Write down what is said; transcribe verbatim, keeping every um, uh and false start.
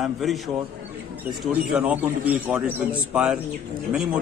I'm very sure the stories are not going to be recorded will inspire many more.